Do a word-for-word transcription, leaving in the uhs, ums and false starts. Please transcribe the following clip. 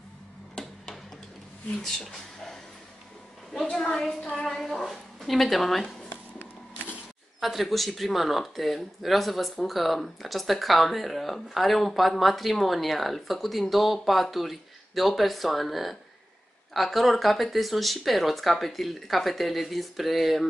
Așa. Mergem la restaurant, nu? Imediat, mamai. A trecut și prima noapte. Vreau să vă spun că această cameră are un pat matrimonial făcut din două paturi de o persoană, a căror capete sunt și pe roți, capetele, capetele dinspre